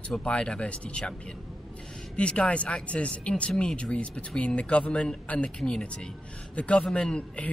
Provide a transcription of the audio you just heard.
To a biodiversity champion. These guys act as intermediaries between the government and the community. The government,